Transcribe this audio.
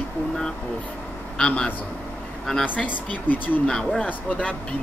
Owner of Amazon. And as I speak with you now, whereas other